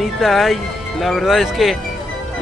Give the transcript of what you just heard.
Hay, la verdad es que.